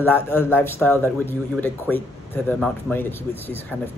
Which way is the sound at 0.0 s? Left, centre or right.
Centre.